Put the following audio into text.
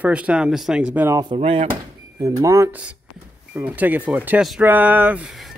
First time this thing's been off the ramp in months. We're going to take it for a test drive.